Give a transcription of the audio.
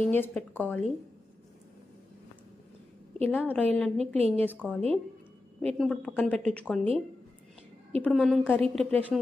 చేసి పెట్టుకోవాలి. ఇలా రొయ్యలన్నింటినీ క్లీన్ చేసుకోవాలి. వీటిని ఇప్పుడు పక్కన పెట్టించుకోండి. ఇప్పుడు మనం కర్రీ ప్రిపరేషన్.